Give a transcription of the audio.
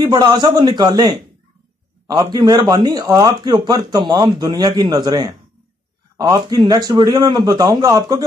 भड़ास है वो निकालें। आपकी मेहरबानी, आपके ऊपर तमाम दुनिया की नजरें हैं। आपकी नेक्स्ट वीडियो में मैं बताऊंगा आपको कि।